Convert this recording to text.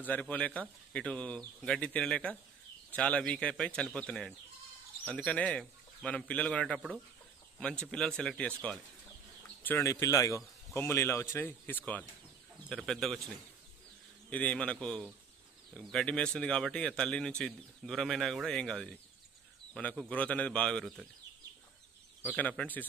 సరిపోలేక ఇటు గడ్డి తినలేక చాలా వీక్ అయిపోయి చనిపోతున్నాయండి. అందుకనే మనం పిల్లలు కొనేటప్పుడు మంచి పిల్లలు సెలెక్ట్ చేసుకోవాలి. చూడండి, ఈ పిల్ల ఇగో కొమ్ములు ఇలా వచ్చినాయి, తీసుకోవాలి. జర పెద్దగా వచ్చినాయి. ఇది మనకు గడ్డి మేస్తుంది కాబట్టి తల్లి నుంచి దూరమైనా కూడా ఏం కాదు, ఇది మనకు గ్రోత్ అనేది బాగా పెరుగుతుంది. ఓకేనా ఫ్రెండ్స్?